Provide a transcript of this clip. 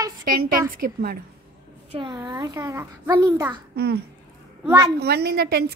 10 10 skip ಮಾಡು. ಒನ್ನಿಂದ. ಹ್ಞೂ. One. 1ಇಂದ 10.